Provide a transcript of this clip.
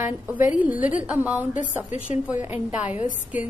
And a very little amount is sufficient for your entire skin.